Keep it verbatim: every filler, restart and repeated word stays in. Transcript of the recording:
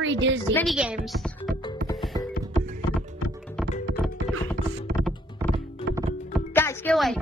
Dizzy. Mini games. Guys, get away.